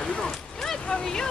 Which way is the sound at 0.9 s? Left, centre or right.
Centre.